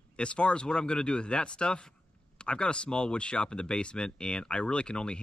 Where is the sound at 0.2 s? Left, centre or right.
Left.